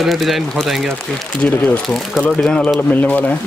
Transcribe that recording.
Colour design बहुत आएंगे आपके। जी देखिए दोस्तों, कलर डिज़ाइन अलग अलग मिलने वाले हैं।